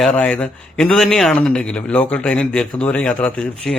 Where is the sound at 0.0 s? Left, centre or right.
Centre.